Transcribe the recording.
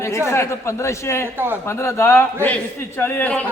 61, 1500, 15, 10, 20, 30, 40.